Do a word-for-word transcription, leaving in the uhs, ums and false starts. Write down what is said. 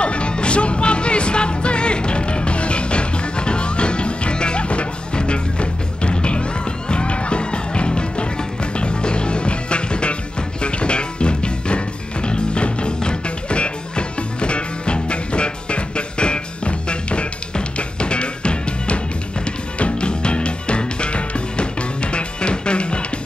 Šupa vista ty!